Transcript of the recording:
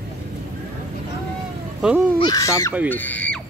Oh, sampai mi.